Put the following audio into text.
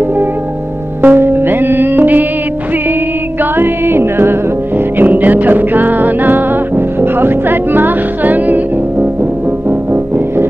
Wenn die Zigeuner in der Toskana Hochzeit machen.